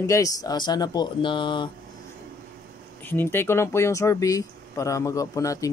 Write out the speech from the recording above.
Guys, sana po na hinintay ko lang po yung survey para magawa po natin.